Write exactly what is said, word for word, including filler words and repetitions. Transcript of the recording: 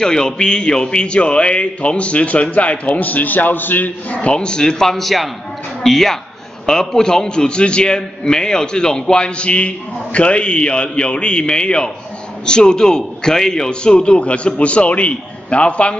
就有 B，有 B 就有 A，同时存在，同时消失，同时方向一样。而不同组之间没有这种关系，可以有有力没有速度，可以有速度可是不受力，然后方。